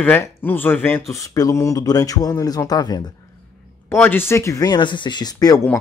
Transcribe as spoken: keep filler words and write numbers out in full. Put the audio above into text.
Tiver nos eventos pelo mundo durante o ano, eles vão estar à venda. Pode ser que venha na C C X P alguma